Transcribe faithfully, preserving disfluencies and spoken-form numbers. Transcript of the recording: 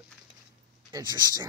Interesting.